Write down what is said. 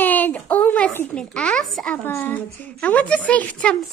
And Oma sieht mit us, aber I want to say something.